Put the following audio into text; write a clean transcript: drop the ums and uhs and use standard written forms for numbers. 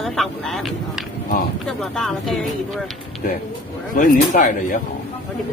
上不来，啊，这么大了，跟人一对儿。对，所以您带着也好。